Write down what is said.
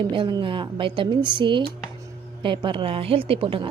ml nga vitamin C kay para healthy pod ang.